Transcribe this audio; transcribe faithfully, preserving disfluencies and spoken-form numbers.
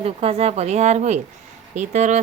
दुःखाचा परिहार होईल. इतर.